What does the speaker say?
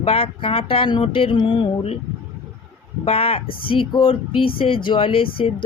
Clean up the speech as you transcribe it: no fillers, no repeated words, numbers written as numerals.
বা কাঁটা নোটের মূল বা শিকড় পিষে জলে সেদ্ধ।